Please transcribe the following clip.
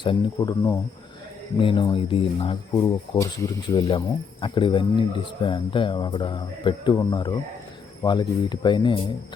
అన్నీ కూడాను నేను ఇది నాగపూర్ కోర్సు గురించి వెళ్ళాము. అక్కడ ఇవన్నీ డిస్ప్లే అంటే అక్కడ పెట్టి ఉన్నారు. వాళ్ళకి వీటిపైనే.